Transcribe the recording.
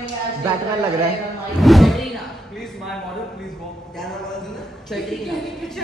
Batman लग रहा है। Please my model, please walk. क्या नाम है?